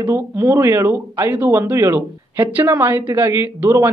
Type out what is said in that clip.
37537 517. ಹೆಚ್ಚಿನ ಮಾಹಿತಿಗಾಗಿ ದೂರವಾಣಿ.